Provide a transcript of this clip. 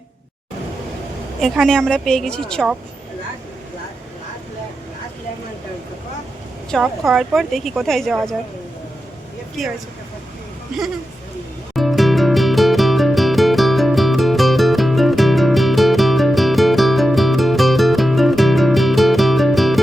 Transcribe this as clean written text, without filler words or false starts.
এখানে আমরা পেয়ে গেছি চপ। চপ খাওয়ার পর দেখি কোথায় যাওয়া যায়। কি হয়েছে?